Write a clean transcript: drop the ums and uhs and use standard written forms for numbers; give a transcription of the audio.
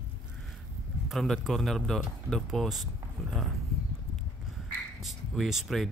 From that corner of the post, we sprayed.